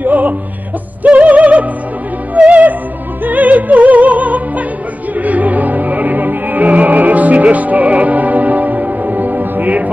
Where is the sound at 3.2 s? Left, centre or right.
Right.